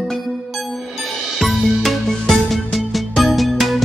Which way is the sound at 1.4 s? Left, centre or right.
Centre.